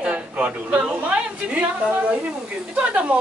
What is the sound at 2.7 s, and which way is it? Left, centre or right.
Speech, right.